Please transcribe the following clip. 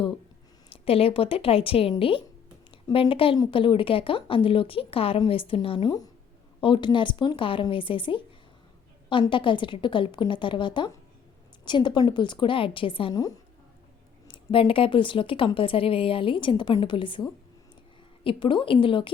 తెలియకపోతే ట్రై చేయండి. బెండకాయల ముక్కలు ఉడికాక అందులోకి కారం వేస్తున్నాను. 1.5 స్పూన్ కారం వేసేసి అంతా కలిసేటట్టు కలుపుకున్న తర్వాత చింతపండు పులుసు కూడా యాడ్ చేశాను. బెండకాయ పులుసులోకి కంపల్సరీ వేయాలి చింతపండు పులుసు. ఇప్పుడు ఇందులోకి